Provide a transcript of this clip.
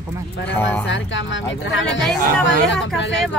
Para avanzar, cama, mientras Pero le traigo una bandeja café.